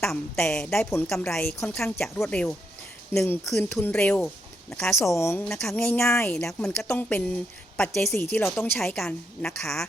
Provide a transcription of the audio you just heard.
ต่ำแต่ได้ผลกำไรค่อนข้างจะรวดเร็ว 1 คืนทุนเร็วนะคะ2นะคะง่ายๆนะมันก็ต้องเป็นปัจจัย 4 ที่เราต้องใช้กันนะคะ